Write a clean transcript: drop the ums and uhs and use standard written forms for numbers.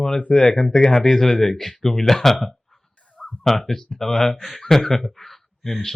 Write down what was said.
মনে হচ্ছে এখান থেকে হাঁটিয়ে চলে যাই কুমিল্লা।